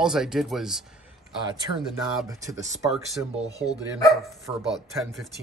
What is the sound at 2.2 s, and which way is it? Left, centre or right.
Speech, centre.